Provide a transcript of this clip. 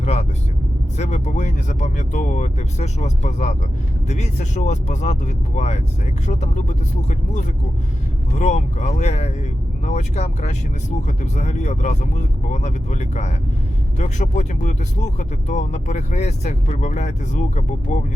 Градусів. Це ви повинні запам'ятовувати все, що у вас позаду. Дивіться, що у вас позаду відбувається. Якщо там любите слухати музику громко, але новачкам краще не слухати взагалі одразу музику, бо вона відволікає. То якщо потім будете слухати, то на перехрестях прибавляйте звук або повністю.